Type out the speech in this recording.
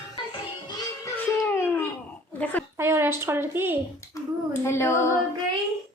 দেখো, তাইও রেস্ট করে কি। হ্যালো।